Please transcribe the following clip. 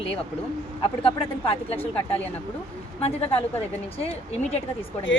లేవు అప్పుడు. అప్పటికప్పుడు అతను 25 లక్షలు కట్టాలి అన్నప్పుడు మంత్రి గారి తాలూకా దగ్గర నుంచే ఇమీడియట్గా తీసుకోవడం.